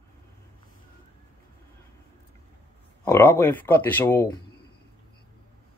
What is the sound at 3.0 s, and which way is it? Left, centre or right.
Speech, centre.